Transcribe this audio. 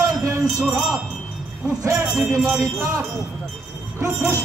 De însurat, cu fete de măritat, cât își